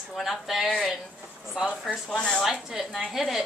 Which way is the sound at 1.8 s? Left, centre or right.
Centre.